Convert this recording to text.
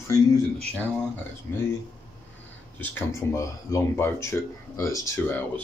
Things in the shower, that's me. Just come from a long boat trip. Oh, it's 2 hours.